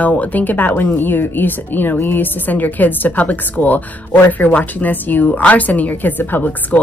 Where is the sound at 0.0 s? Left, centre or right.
Left.